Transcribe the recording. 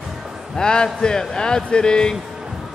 That's it. That's it, Ing.